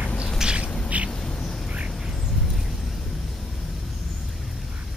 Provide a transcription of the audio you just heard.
(no speech)